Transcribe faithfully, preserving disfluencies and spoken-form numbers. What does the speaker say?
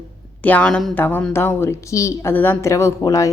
தியானம், தவம் தான் ஒரு கீ, அதுதான் திறவுகோலாக.